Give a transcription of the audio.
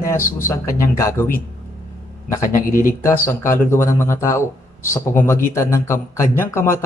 Ni Jesus ang kanyang gagawin, na kanyang ililigtas ang kaluluwa ng mga tao sa pamamagitan ng kanyang kamatayan.